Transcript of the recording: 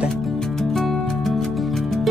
हैं।